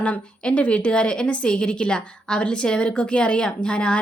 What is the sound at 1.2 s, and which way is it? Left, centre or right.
Speech, left.